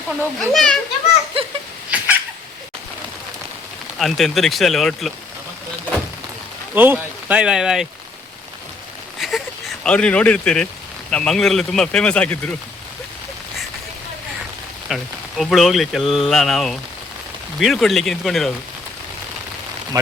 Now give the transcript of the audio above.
ಹೋಗ್ಬೇಕು. ಅಂತೆಂತ ರಿಕ್ಷಾದಲ್ಲಿ ಹೊರಟ್ಲು. ಓ, ಬಾಯ್ ಬಾಯ್ ಬಾಯ್. ಅವ್ರು ನೀವು ನೋಡಿರ್ತೀರಿ, ನಮ್ಮ ಮಂಗಳೂರಲ್ಲಿ ತುಂಬ ಫೇಮಸ್ ಆಗಿದ್ರು. ನೋಡಿ, ಒಬ್ಬಳು ಹೋಗ್ಲಿಕ್ಕೆಲ್ಲ ನಾವು ಬೀಳ್ಕೊಡ್ಲಿಕ್ಕೆ ನಿಂತ್ಕೊಂಡಿರೋದು.